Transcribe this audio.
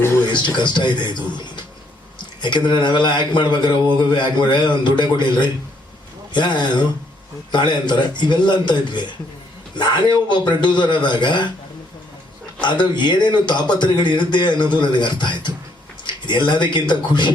ಎಷ್ಟು ಕಷ್ಟ ಇದೆ ಇದು. ಯಾಕೆಂದರೆ ನಾವೆಲ್ಲ ಆ್ಯಕ್ಟ್ ಮಾಡ್ಬೇಕಾದ್ರೆ ಹೋಗೋವಿ, ಆ್ಯಕ್ಟ್ ಮಾಡಿ ಒಂದು ದುಡ್ಡೇ ಕೊಡಲಿಲ್ಲ ರೀ, ಏನು ನಾಳೆ ಅಂತಾರೆ, ಇವೆಲ್ಲ ಅಂತ ಇದ್ವಿ. ನಾನೇ ಒಬ್ಬ ಪ್ರೊಡ್ಯೂಸರ್ ಆದಾಗ ಅದು ಏನೇನು ತಾಪತ್ರಗಳಿರುತ್ತೆ ಅನ್ನೋದು ನನಗೆ ಅರ್ಥ ಆಯಿತು. ಇದೆಲ್ಲದಕ್ಕಿಂತ ಖುಷಿ.